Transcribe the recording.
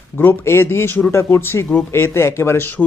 Group এ দিয়ে শুরুটা করছি। গ্রুপ এ তে একেবারে